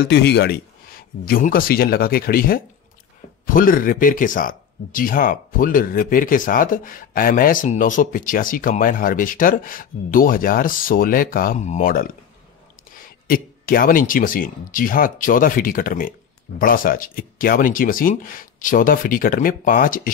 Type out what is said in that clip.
चलती हुई गाड़ी गेहूं का सीजन लगा के खड़ी है, फुल रिपेयर के साथ। जी हां, फुल रिपेयर के साथ MS 985 combine harvester 2016 का मॉडल, 51 इंची मशीन। जी हां, 14 फीटी कटर में, बड़ा साइज, 51 इंची मशीन, 14 फीटी कटर में 5।